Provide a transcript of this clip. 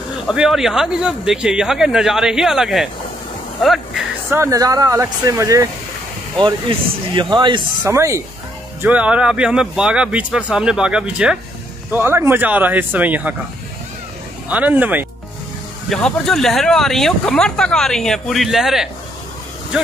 अभी। और यहाँ की जो देखिए, यहाँ के नज़ारे ही अलग हैं, अलग सा नज़ारा, अलग से मज़े। और इस यहाँ इस समय जो आ रहा अभी हमें बागा बीच पर, सामने बागा बीच है, तो अलग मज़ा आ रहा है इस समय यहाँ का, आनंदमय। यहाँ पर जो लहरें आ रही हैं वो कमर तक आ रही हैं, पूरी लहरें। जो।